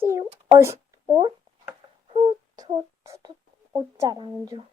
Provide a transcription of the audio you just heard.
띠우. 어이, 옷, 후, 후, 후, 옷 자랑인 줄.